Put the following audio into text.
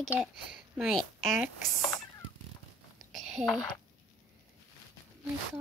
Get my axe. Okay. Oh my